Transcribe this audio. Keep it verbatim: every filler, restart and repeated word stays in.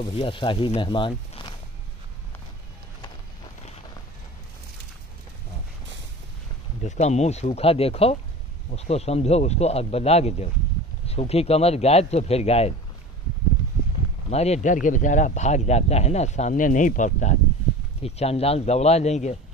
भैया शाही मेहमान, जिसका मुंह सूखा देखो उसको समझो, उसको अकबदा के दो। सूखी कमर गायब तो फिर गायब। हमारे डर के बेचारा भाग जाता है ना, सामने नहीं पड़ता है कि चांडाल दौड़ा लेंगे।